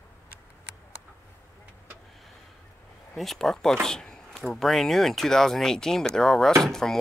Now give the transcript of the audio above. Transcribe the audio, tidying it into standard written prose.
These spark plugs, they were brand new in 2018, but they're all rusted from